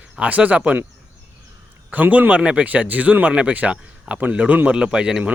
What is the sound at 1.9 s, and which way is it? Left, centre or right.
Speech, right.